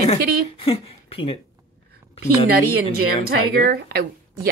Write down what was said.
And Kitty. Peanutty and Jam Tiger.